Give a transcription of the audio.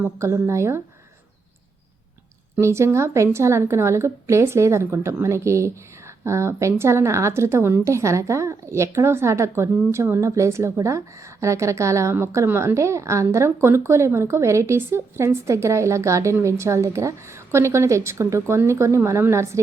మొక్కలు ఉన్నాయో. నిజంగా పెంచాలనుకునే వాళ్ళకు ప్లేస్ లేదనుకుంటాం. మనకి పెంచాలన్న ఆతృత ఉంటే కనుక ఎక్కడో సాట కొంచెం ఉన్న ప్లేస్లో కూడా రకరకాల మొక్కలు, అంటే అందరం కొనుక్కోలేమనుకో, వెరైటీస్ ఫ్రెండ్స్ దగ్గర ఇలా గార్డెన్ పెంచే వాళ్ళ దగ్గర కొన్ని కొన్ని తెచ్చుకుంటూ కొన్ని కొన్ని మనం నర్సరీ.